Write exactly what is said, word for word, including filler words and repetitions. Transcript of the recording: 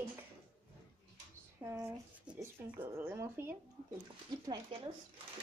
So just sprinkle them over here. Eat my fellows.